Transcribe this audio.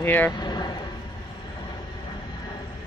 Here.